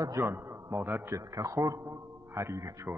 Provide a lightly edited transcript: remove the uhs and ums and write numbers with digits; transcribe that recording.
جان، مادر جتکه خورد حریره.